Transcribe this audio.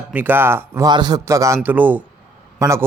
ఆధ్యాత్మిక వారసత్వ కాంతులు మనకు.